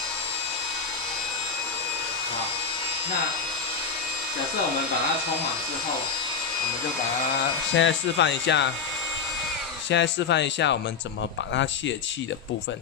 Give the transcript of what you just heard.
好，那假设我们把它充满之后，我们就把它现在示范一下，我们怎么把它泄气的部分。